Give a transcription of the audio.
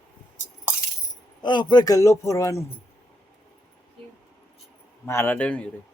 આપણે ગલ્લો ફોરવાનું મારા નહીં રે.